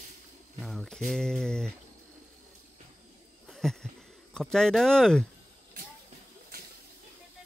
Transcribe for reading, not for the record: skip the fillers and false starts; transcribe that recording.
ໂອເຄ ຂອບໃຈເດີ.